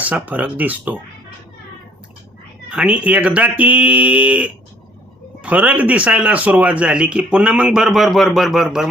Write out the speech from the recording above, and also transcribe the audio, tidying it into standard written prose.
असा फरक दिसतो. आणि एकदा की फरक दिसायला सुरुवात झाली की पुन्हा मग भरभर भरभर भरभर.